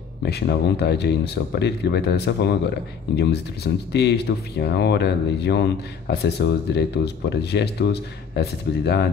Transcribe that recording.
Mexendo à vontade aí no seu aparelho, que ele vai estar dessa forma agora. Idiomas e tradução de texto, fim a hora, legião, acesso diretos para gestos, acessibilidade.